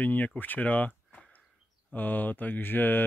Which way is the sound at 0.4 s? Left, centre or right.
Left.